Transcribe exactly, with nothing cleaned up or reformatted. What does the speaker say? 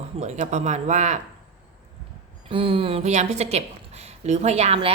เหมือนกับประมาณว่า อืม พยายามที่จะเก็บ หรือพยายามแล้ว